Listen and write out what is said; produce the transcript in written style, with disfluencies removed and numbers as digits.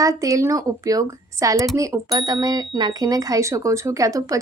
આ તેલનો ઉપયોગ સેલડની ઉપર તમે નાખીને ખાઈ શકો છો, ક્યાં તો.